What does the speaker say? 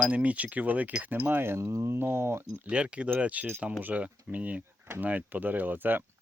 Мене мітчиків великих немає, но Лерки, до речі, там уже мені навіть подарила. Це.